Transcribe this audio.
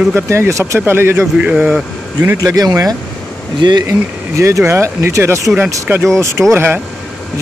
शुरू करते हैं। ये सबसे पहले ये जो यूनिट लगे हुए हैं, ये जो है नीचे रेस्टोरेंट्स का जो स्टोर है।